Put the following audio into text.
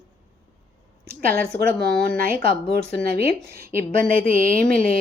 Colours కూడా బాగున్నాయి. Cupboards ఉన్నవి. ఇబ్బంది అయితే ఏమీ లేదు.